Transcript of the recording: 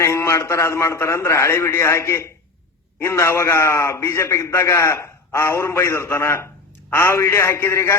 ಹಿಂಗ್ ಮಾಡ್ತಾರ, ಅದ್ ಮಾಡ್ತಾರ ಅಂದ್ರ ಹಳೆ ವಿಡಿಯೋ ಹಾಕಿ ಹಿಂದ ಅವಾಗ ಬಿಜೆಪಿ ಇದ್ದಾಗ ಅವ್ರನ್ನ ಬೈದಿರ್ತಾನ. ಆ ವಿಡಿಯೋ ಹಾಕಿದ್ರೀಗ.